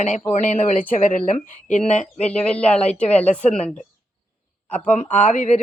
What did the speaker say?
പോണേന്ന് വിളിച്ചവരെല്ലാം ഇന്ന് വലിയ വലിയ ആളായിട്ട് വിലസുന്നുണ്ട്. അപ്പം ആ വിവരം.